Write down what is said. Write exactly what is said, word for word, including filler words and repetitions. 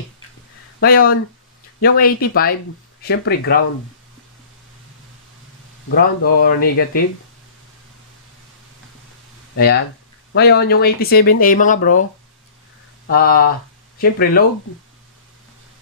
Ngayon, yung eighty-five, syempre ground. Ground or negative. Ayan. Ngayon, yung eighty-seven A mga bro, ah, uh, syempre load.